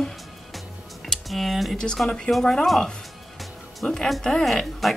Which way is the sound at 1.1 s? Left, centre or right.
Centre.